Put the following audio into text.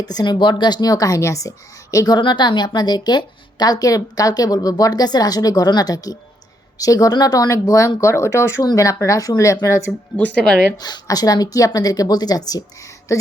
দেখতেছেন ওই বটগাছ নিয়েও কাহিনী আছে। এই ঘটনাটা আমি আপনাদেরকে কালকে কালকে বলবো, বটগাছের আসলে ঘটনাটা কি। সেই ঘটনাটা অনেক ভয়ঙ্কর, ওটাও শুনবেন আপনারা, শুনলে আপনারা হচ্ছে বুঝতে পারবেন আসলে আমি কি আপনাদেরকে বলতে চাচ্ছি। তো।